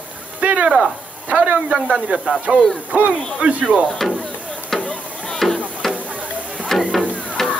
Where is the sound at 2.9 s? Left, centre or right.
Right.